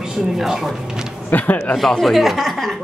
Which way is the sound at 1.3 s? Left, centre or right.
Left.